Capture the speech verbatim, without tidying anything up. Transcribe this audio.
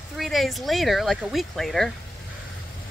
Three days later, like a week later,